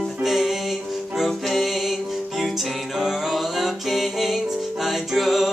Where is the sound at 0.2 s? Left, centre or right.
Centre.